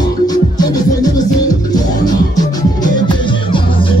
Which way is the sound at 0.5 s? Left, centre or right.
Centre.